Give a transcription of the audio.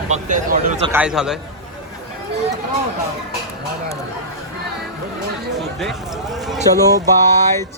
बघताय ऑर्डरचं काय झालंय. चलो बाय.